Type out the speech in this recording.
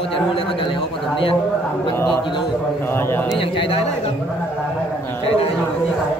จะรู้เลยเขาจะเลี้ยวมาตรงนี้มันกี่กิโล นี่ยังใจได้เลยครับ ใจได้อยู่.